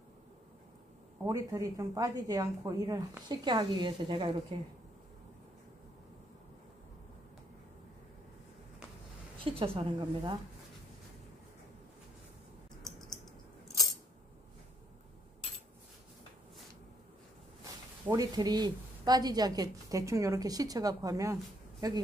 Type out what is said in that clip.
오리털이 좀 빠지지 않고 일을 쉽게 하기 위해서 제가 이렇게 씻어서 하는 겁니다. 오리털이 빠지지 않게 대충 이렇게 씻어 갖고 하면 여기.